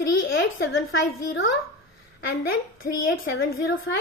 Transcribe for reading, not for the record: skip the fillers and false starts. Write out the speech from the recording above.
38750 and then 38705.